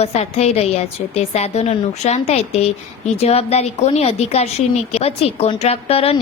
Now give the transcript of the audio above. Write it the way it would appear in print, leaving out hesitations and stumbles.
પસાર થઈ રહ્યા છે. તે સાધનો નુકસાન થાય તેની જવાબદારી કોની? અધિકારીશ્રીની કે પછી કોન્ટ્રાક્ટર અને